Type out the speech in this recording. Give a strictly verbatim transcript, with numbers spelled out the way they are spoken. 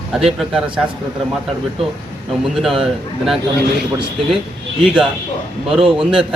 ಅದೇ ಪ್ರಕಾರ ಶಾಸಕರ ಹತ್ರ ಮಾತಾಡಿಬಿಟ್ಟು ನಾವು ಮುಂದಿನ ದಿನಾಂಕವನ್ನು ನಿಗದಿಪಡಿಸ್ತೀವಿ. ಈಗ ಬರೋ ಒಂದನೇ.